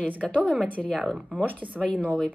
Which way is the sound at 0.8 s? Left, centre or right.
Left.